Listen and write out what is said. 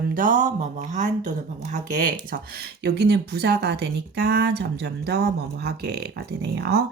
더 뭐뭐한 또는 뭐뭐하게. 그래서 여기는 부사가 되니까 점점 더 뭐뭐하게가 되네요.